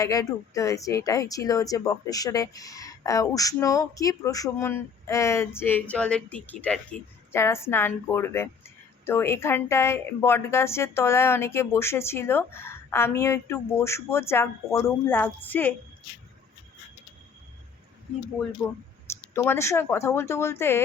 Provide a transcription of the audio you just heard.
জায়গায় ঢুকতে হয়েছে। এটাই ছিল হচ্ছে বক্রেশ্বরে উষ্ণ কি প্রশমন যে জলের টিকিট আর কি, যারা স্নান করবে। তো এখানটায় বটগাছের তলায় অনেকে বসেছিল, আমিও একটু বসবো, যা গরম লাগছে কি বলবো। তোমাদের সঙ্গে কথা বলতে বলতে।